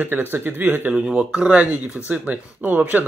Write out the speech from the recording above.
Кстати, двигатель у него крайне дефицитный. Ну, вообще.